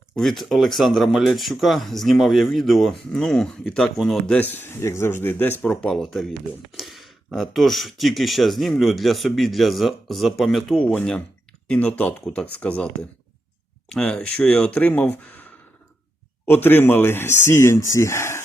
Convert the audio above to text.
Від Олександра Малярчука знімав я відео, ну і так воно десь, як завжди, десь пропало те відео. Тож тільки ще знімлю для собі, для запам'ятовування і нотатку, так сказати. Що я отримав? Отримали сіянці.